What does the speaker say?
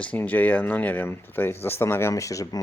Z nim dzieje, no nie wiem, tutaj zastanawiamy się, żeby